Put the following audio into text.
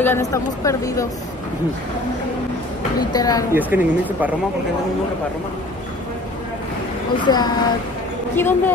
Oigan, estamos perdidos. Literal. Y es que ninguno dice para Roma, porque es lo mismo que para Roma. O sea, aquí donde.